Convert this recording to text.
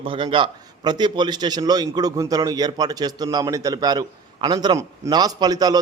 భాగంగా ప్రతి పోలీస్ స్టేషన్లో ఇంకుడు గుంతలను ఏర్పాటు చేస్తున్నామని తెలిపారు. అనంతరం నాస్ ఫలితాల్లో.